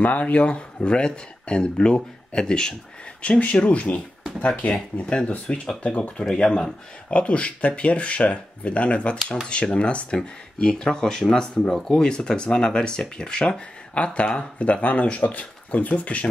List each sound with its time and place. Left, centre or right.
0.0 s speech: left
3.2 s speech: left